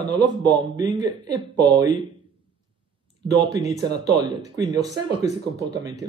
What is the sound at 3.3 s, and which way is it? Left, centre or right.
Speech, centre.